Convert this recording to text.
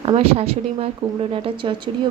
আমার শাশুড়ি মার কুমড়ো ডাঁটার চচ্চড়িও।